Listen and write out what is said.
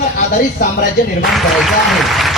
आधारित साम्राज्य निर्माण करायचं आहे.